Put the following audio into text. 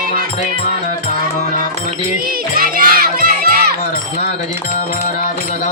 मात्रे मन कामना पूर्ती. जय देव जय देव रत्ना खचित भरा तुझ.